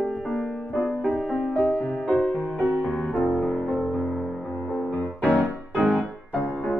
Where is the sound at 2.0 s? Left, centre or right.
Left.